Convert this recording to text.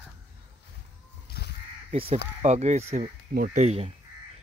इससे आगे इससे मोटे ही हैं।